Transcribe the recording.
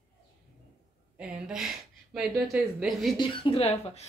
And my daughter is the videographer.